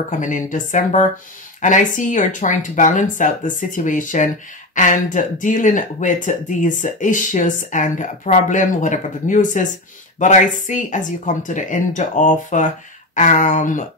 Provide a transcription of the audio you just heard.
Coming in December. And I see you're trying to balance out the situation and dealing with these issues and problem, whatever the news is. But I see as you come to the end of